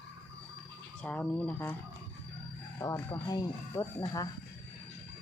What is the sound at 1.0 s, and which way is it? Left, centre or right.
Speech, centre.